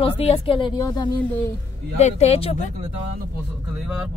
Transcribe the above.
Los días que le dio también de techo, pues. Que le estaba dando, que le iba a dar.